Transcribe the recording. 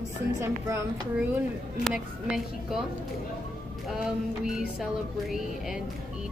Since I'm from Peru and Mexico, we celebrate and eat.